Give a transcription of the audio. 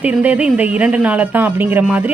இருந்தது இந்த 2 நாளை தான் அப்படிங்கிற மாதிரி.